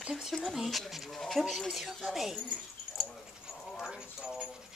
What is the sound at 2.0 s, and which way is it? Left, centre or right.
Speech, centre.